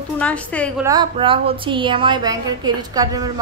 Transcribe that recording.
নতুন আসছে এগুলা, আপনারা হচ্ছে ইএমআই, ব্যাংকের ক্রেডিট কার্ডের।